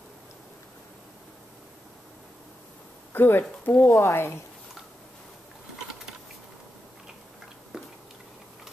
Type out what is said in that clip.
Good boy.